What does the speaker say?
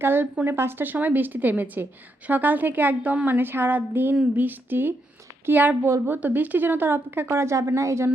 বিকাল 4:45টার সময় বৃষ্টি থেমেছে। সকাল থেকে একদম মানে সারা দিন বৃষ্টি, কি আর বলবো। তো বৃষ্টির জন্য তো আর অপেক্ষা করা যাবে না, এই জন্য।